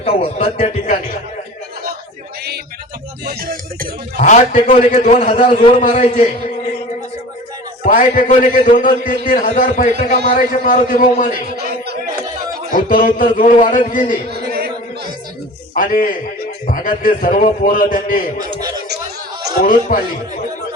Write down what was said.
होतात त्या ठिकाणी. हात टेकवले की 2000 जोर मारायचे, पाय टेकवले की 2-2, 3-3 हजार बैठका मारायचे. मारुती भाऊ माने. उत्तरोत्तर जोड वाढत गेली आणि भागातले सर्व पोरं त्यांनी मोडून पाडली.